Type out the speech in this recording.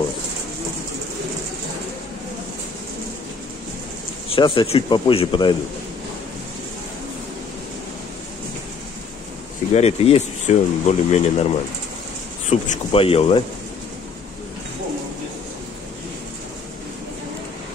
Сейчас я чуть попозже подойду. Сигареты есть, все более-менее нормально. Супчику поел, да?